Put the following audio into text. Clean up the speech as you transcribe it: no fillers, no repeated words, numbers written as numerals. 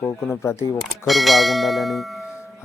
కోరుకున్న ప్రతి ఒక్కరు బాగుండాలని.